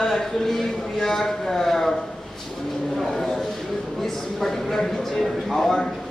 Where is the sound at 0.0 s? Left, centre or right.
Centre.